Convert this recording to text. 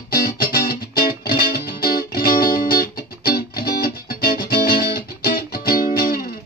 (no speech)